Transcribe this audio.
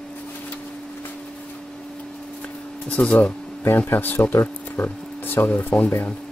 This is a bandpass filter for the cellular phone band.